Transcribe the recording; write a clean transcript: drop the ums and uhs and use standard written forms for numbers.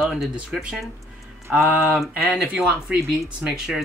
In the description. And if you want free beats, make sure